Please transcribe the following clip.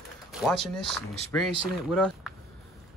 Watching this and experiencing it with us.